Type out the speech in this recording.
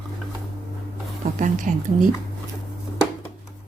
ต่อกลางแขนตรงนี้